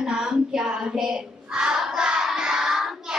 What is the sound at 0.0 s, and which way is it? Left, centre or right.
Child singing, centre.